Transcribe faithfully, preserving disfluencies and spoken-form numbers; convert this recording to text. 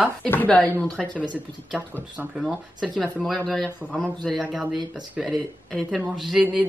Et puis bah il montrait qu'il y avait cette petite carte quoi, tout simplement. Celle qui m'a fait mourir de rire, faut vraiment que vous allez la regarder parce qu'elle est, elle est tellement gênée.